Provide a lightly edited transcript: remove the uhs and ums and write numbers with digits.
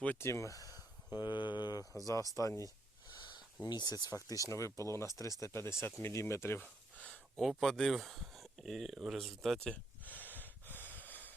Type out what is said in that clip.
Потім за останній місяць фактично випало у нас 350 мм опадів, і в результаті.